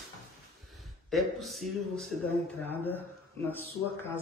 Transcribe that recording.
É possível você dar entrada na sua casa.